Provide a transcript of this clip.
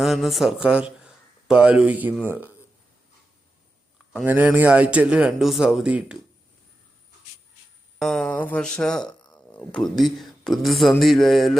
സർക്കാർ ഇപ്പം ആലോചിക്കുന്നത്. അങ്ങനെയാണെങ്കിൽ ആഴ്ചയിൽ 2 ദിവസം അവധി കിട്ടും. ഭാഷ പ്രതിസന്ധിയിലായ.